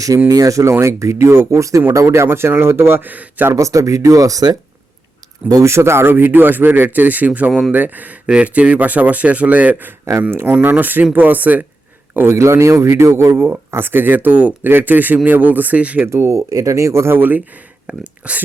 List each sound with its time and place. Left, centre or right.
0.3 s speech: right
0.7 s a man's voice: right
3.1 s speech: right
3.5 s speech: right
5.6 s speech: right
12.4 s a man's voice: right
16.0 s speech: right
17.2 s speech: right
17.8 s speech: centre